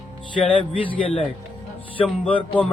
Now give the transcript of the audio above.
शेळ्या 20 गेल्या आहेत, 100 कोंबड्या.